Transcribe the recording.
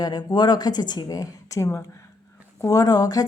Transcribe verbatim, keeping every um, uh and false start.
ရတယ်ကိုကတော့ခက်ချစ်ချီပဲဒီမှာကိုကတော့ခက်။